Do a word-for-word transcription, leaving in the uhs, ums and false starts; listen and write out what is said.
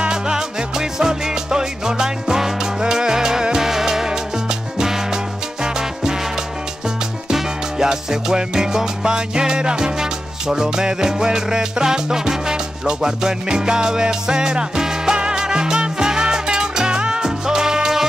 Me fui solito y no la encontré. Ya se fue mi compañera, solo me dejó el retrato, lo guardo en mi cabecera para consolarme un rato.